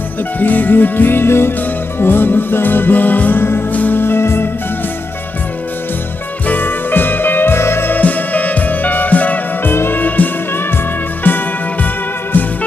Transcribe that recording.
အဖေကိုတွေ့လို့ဝမ်းသာပါ။